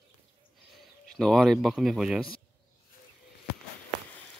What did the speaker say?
Şimdi o araya bir bakım yapacağız.